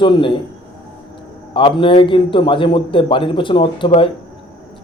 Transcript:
জন্যে আপনাকে কিন্তু মাঝে মধ্যে বাড়ির পেছনে অর্থ ব্যয়।